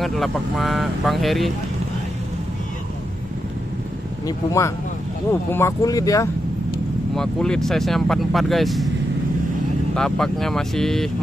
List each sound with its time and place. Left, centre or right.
0.0 s speech: centre
4.3 s speech: centre
7.2 s speech: centre
9.9 s speech: centre